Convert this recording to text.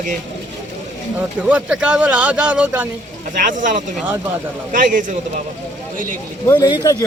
ते रोजचं काय बोला, आज आलो होतो आम्ही. अच्छा, आजच आला तुम्ही? आज बाजारला. काय घ्यायचं होतं बाबा? बैल.